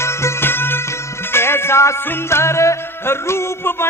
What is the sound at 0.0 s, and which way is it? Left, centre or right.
Music, left.